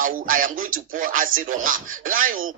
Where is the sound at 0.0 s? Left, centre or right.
Right.